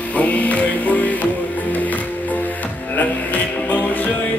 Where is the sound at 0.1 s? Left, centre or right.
Left.